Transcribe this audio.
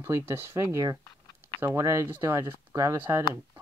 Complete this figure. So what did I just do? I just grab this head and